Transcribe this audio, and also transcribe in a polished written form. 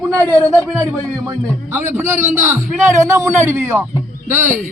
முன்னாடி இருந்தா பின்னாடி போய் மண்ணு. அவளை பின்னாடி வந்தா? பின்னாடி வந்தா முன்னாடி வீயும். டேய்.